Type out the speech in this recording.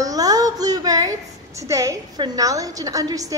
Hello, Bluebirds! Today, for Knowledge and Understanding.